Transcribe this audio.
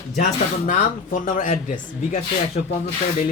Just আপনার নাম, phone number, address, বিকাশে 150 টাকা।